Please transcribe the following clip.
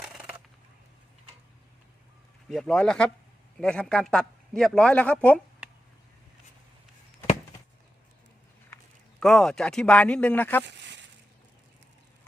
เรียบร้อยแล้วครับ ได้ทำการตัดเรียบร้อยแล้วครับผม ก็จะอธิบายนิดนึงนะครับ